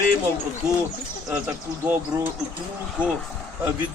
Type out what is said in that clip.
Отримав оту таку добру думку від.